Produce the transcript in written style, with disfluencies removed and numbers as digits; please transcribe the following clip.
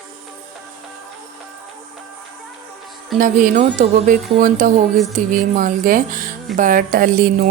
ನಾವೇನೋ ತಗೋಬೇಕು ಅಂತ ಹೋಗಿರ್ತೀವಿ ಮಾಲ್ಗೆ, ಬಟ್ ಅಲ್ಲಿ.